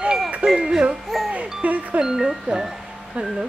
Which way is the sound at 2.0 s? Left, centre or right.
Centre.